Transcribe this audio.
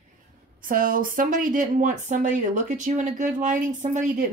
So somebody didn't want somebody to look at you in a good lighting. Somebody didn't.